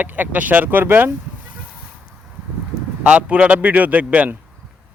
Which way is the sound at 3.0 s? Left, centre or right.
Right.